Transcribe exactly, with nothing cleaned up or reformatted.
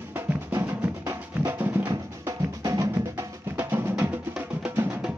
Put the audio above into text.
(no speech)